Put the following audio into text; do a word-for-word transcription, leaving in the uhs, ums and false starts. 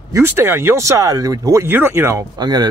You stay on your side of the, what you don't, you know, I'm gonna.